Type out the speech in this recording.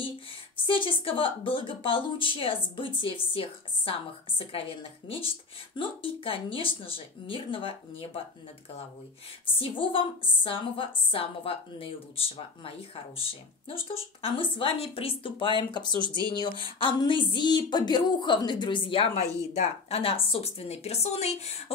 Всяческого благополучия, сбытия всех самых сокровенных мечт, ну и, конечно же, мирного неба над головой. Всего вам самого-самого наилучшего, мои хорошие. Ну что ж, а мы с вами приступаем к обсуждению Амнезии Поберуховны, друзья мои. Да, она собственной персоной.